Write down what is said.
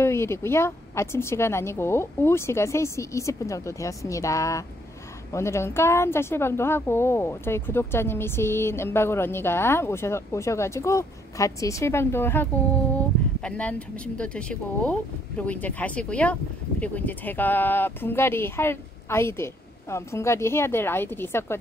월요일이고요. 아침 시간 아니고 오후 시간 3시 20분 정도 되었습니다. 오늘은 깜짝 실방도 하고 저희 구독자님이신 은방울 언니가 오셔가지고 같이 실방도 하고 만난 점심도 드시고 그리고 이제 가시고요. 그리고 이제 제가 분갈이 할 아이들, 분갈이 해야 될 아이들이 있었거든요.